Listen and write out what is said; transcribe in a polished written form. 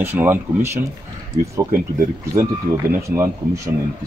National Land Commission. We've spoken to the representative of the National Land Commission in